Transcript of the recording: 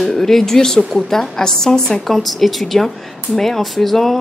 Réduire ce quota à 150 étudiants, mais en faisant